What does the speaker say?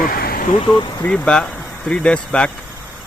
2 to 3 days back.